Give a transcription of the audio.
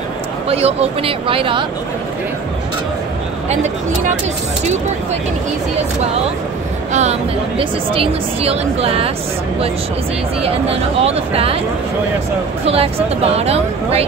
But you'll open it right up. And the cleanup is super quick and easy as well. This is stainless steel and glass, which is easy, and then all the fat collects at the bottom right.